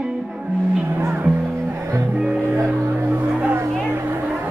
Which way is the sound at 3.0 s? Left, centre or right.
Right.